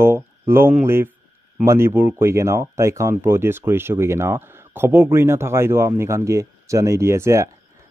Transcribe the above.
Long live Manipur koi kena tai khan protest kurishe koi kena khobor kurina thaka etu apni khan ke janai di ase.